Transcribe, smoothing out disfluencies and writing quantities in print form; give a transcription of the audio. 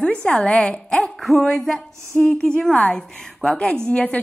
O chalé é coisa chique demais. Qualquer dia, se eu